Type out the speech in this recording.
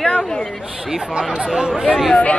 Out here. She fine as hell. She fine.